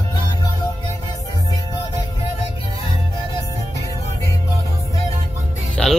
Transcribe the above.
Saludos.